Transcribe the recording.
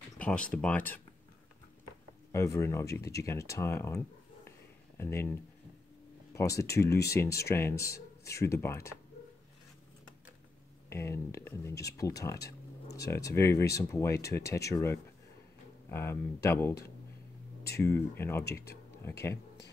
Pass the bight over an object that you're going to tie on, and then pass the two loose end strands through the bight, and then just pull tight. So it's a very, very simple way to attach a rope doubled to an object. Okay.